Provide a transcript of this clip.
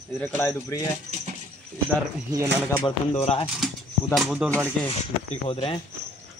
इधर कढ़ाई धुप रही है, इधर ये लड़का बर्तन धो रहा है, उधर वो दो लड़के मिट्टी खोद रहे हैं।